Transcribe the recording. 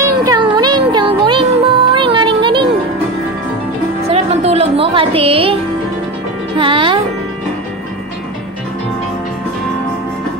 Sarap ang tulog mo, Kati? Ha?